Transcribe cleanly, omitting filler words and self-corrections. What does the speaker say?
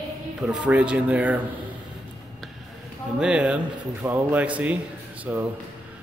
Put a fridge in there. And then if we follow Lexi, so.